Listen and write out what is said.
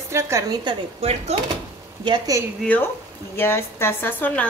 Nuestra carnita de puerco, ya que hirvió y ya está sazonada.